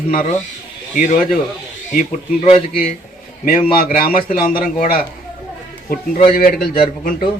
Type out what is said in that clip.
ఈరోజు ఈ పుట్టినరోజుకి మేము మా గ్రామస్తులందరం కూడా పుట్టినరోజు వేడుకలు జరుపుకుంటూ.